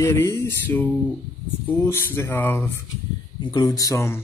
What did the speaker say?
Here it is. So of course they have include some